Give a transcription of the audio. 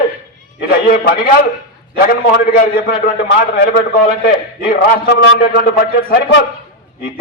ఇది అయ్యే పని కాదు. జగన్మోహన్ రెడ్డి గారు చెప్పినటువంటి మాట నిలబెట్టుకోవాలంటే ఈ రాష్ట్రంలో ఉండేటువంటి బడ్జెట్ సరిపోదు. ఈ